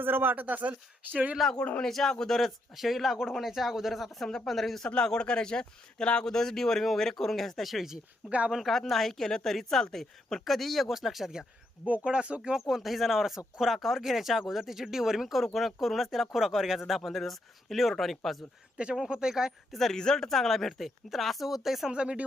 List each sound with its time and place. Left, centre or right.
0.0 s speech: right
1.8 s speech: centre
2.7 s speech: centre
5.0 s speech: left; by 7.9 s centre
8.2 s speech: right
8.6 s speech: centre
12.0 s speech: right
12.4 s speech: centre
18.8 s speech: right
19.1 s speech: centre
19.7 s speech: centre
21.8 s speech: right